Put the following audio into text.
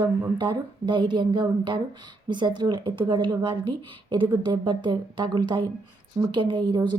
ఉంటారు, ధైర్యంగా ఉంటారు. మీ శత్రువుల ఎత్తుగడలు వారిని ఎదుగు దెబ్బ తగులుతాయి. ముఖ్యంగా ఈరోజు.